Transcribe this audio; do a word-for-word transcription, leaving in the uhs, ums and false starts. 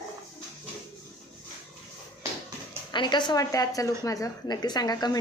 आणि कसं वाटतं आजचा लुक माझं, नक्की सांगा कमेंट.